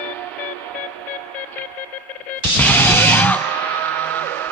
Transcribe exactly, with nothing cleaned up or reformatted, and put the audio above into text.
(no speech)